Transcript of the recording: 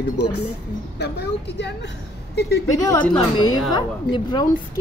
Inbox. Namba ya huyu kijana. By the way, watu Eti namba yawa. wameiva ni brown skin.